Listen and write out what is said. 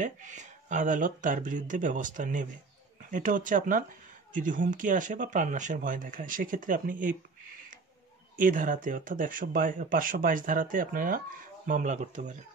আদালত তার বিরুদ্ধে ব্যবস্থা নেবে। এটা হচ্ছে আপনার যদি হুমকি আসে বা প্রাণনাশের ভয় দেখায়, সেক্ষেত্রে আপনি এই ধারাতে অর্থাৎ 522 ধারাতে আপনারা মামলা করতে পারেন।